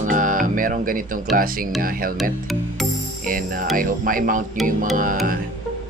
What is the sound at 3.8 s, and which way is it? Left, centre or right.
Speech, right.